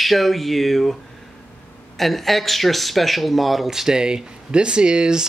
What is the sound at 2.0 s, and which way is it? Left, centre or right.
Speech, centre.